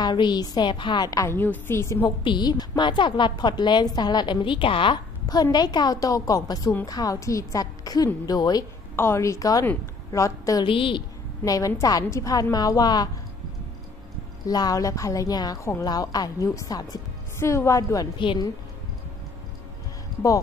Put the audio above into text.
ຣີ ແຊພານ ອາຍຸ 46 ປີ ມາຈາກລັດພອດແລນ ສະຫະລັດອາເມລິກາ. ເພິ່ນໄດ້ກ່າວຕໍ່ກອງປະຊຸມຂ່າວທີ່ຈັດຂຶ້ນໂດຍ Oregon Lottery ໃນວັນຈັນທີ່ຜ່ານມາວ່າ ລາວ ແລະ ພັນລະຍາຂອງລາວອາຍຸ 30 ຊື່ວ່າ ດວນເພັນ ບອ